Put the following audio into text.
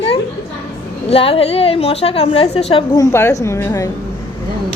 লাল হলে এই মশা কামড়াইছে, সব ঘুম পাড়াছে মনে হয়।